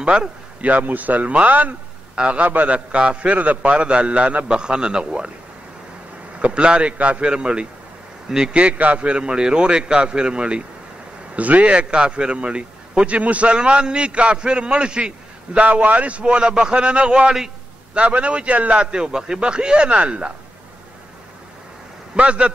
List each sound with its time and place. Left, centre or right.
0.6 s speech: right
2.1 s a man's voice: right
2.4 s speech: right
2.9 s a man's voice: right
6.4 s a man's voice: right
8.7 s a man's voice: right
11.3 s a man's voice: right
15.6 s a man's voice: right
16.3 s a man's voice: right
22.1 s a man's voice: right